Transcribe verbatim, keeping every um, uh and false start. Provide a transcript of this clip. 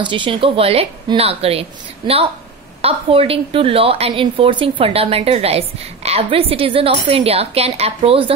Constitution को violet ना करें। Now, upholding to law and enforcing fundamental rights. Every citizen of India can approach the